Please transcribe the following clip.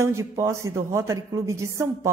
De posse do Rotary Club de São Paulo.